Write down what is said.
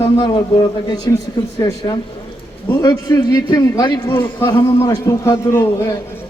İnsanlar var burada geçim sıkıntısı yaşayan. Bu öksüz, yetim, garip bu Kahramanmaraş Dulkadiroğlu ve